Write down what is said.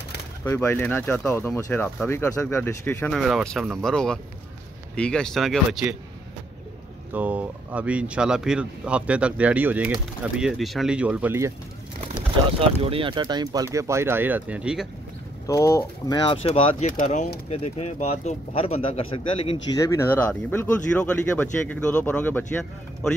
कोई भाई लेना चाहता हो तो मुझसे राब्ता भी कर सकता है, डिस्क्रिप्शन में मेरा व्हाट्सएप नंबर होगा, ठीक है। इस तरह के बच्चे तो अभी इंशाल्लाह फिर हफ्ते तक रेडी हो जाएंगे। अभी ये रिसेंटली झोल पली है, 4-7 जोड़े at a time पल के पाई आए रहते हैं, ठीक है। तो मैं आपसे बात ये कर रहा हूँ कि देखें, बात तो हर बंदा कर सकता है, लेकिन चीज़ें भी नज़र आ रही हैं। बिल्कुल ज़ीरो कली के बच्चे हैं, एक एक दो दो परों के बच्चे हैं। और।